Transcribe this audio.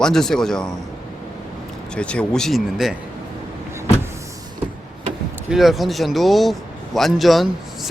완전 새 거죠. 제 옷이 있는데 1열 컨디션도 완전.